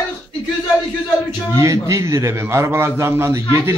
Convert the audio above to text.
250 253'e 7 lira benim. Arabalar zamlandı. 7.